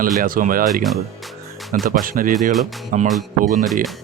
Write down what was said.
അല്ലേ അസുഖം വരാതിരിക്കുന്നത്. ഇന്നത്തെ ഭക്ഷണ രീതികളും നമ്മൾ പോകുന്ന.